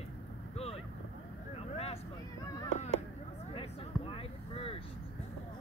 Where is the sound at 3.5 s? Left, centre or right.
Left.